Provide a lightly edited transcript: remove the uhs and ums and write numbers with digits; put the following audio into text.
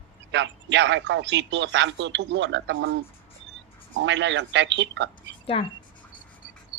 ครับอยากให้เข้าสี่ตัวสามตัวทุกงวดนะแต่มันไม่ได้อย่างใจคิดครับ จ้ะ